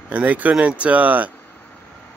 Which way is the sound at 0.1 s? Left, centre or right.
Right.